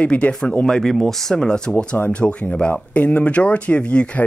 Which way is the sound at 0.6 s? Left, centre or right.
Centre.